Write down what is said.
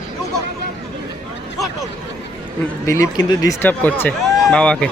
দিলীপ কিন্তু ডিস্টার্ব করছে বাবাকে।